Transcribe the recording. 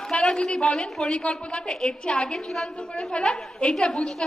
আপনারা যদি বলেন পরিকল্পনাটা এর চেয়ে আগে চূড়ান্ত করে ফেলা, এইটা বুঝতে।